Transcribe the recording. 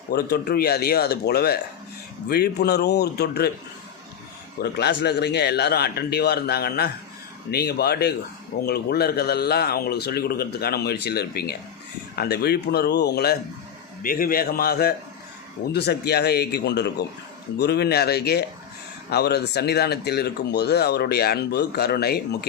ஒரு தொற்று வியாதியோ அது போலவே விழிப்புணர்வும் ஒரு தொற்று. ஒரு கிளாஸில் இருக்கிறீங்க, எல்லோரும் அட்டன்டிவாக இருந்தாங்கன்னா நீங்கள் பாட்டு உங்களுக்குள்ளே இருக்கிறதெல்லாம் அவங்களுக்கு சொல்லிக் கொடுக்கறதுக்கான முயற்சியில் இருப்பீங்க. அந்த விழிப்புணர்வு உங்களை வெகு வேகமாக உந்து சக்தியாக இயக்கி கொண்டிருக்கும். குருவின் அருகே அவரது சன்னிதானத்தில் இருக்கும்போது அவருடைய அன்பு, கருணை, முக்கிய.